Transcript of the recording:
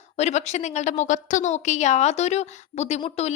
ഒരുപക്ഷെ നിങ്ങളുടെ മുഖത്ത് നോക്കി യാതൊരു ബുദ്ധിമുട്ടും.